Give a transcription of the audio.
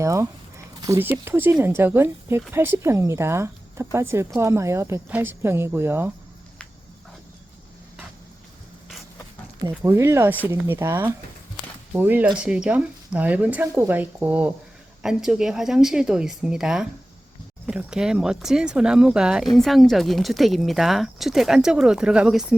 우리 집 토지 면적은 180평입니다. 텃밭을 포함하여 180평이고요. 네, 보일러실입니다. 보일러실 겸 넓은 창고가 있고 안쪽에 화장실도 있습니다. 이렇게 멋진 소나무가 인상적인 주택입니다. 주택 안쪽으로 들어가 보겠습니다.